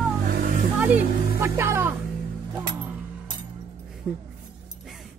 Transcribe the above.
खाली पटारा।